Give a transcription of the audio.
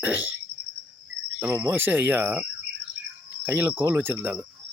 நம்ம மோசே ஐயா கையில் கோல் வச்சுருந்தாங்க.